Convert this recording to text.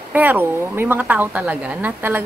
Pero may mga tao talaga na